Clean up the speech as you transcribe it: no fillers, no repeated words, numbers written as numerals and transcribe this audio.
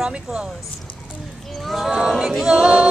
Draw me close. Draw me close.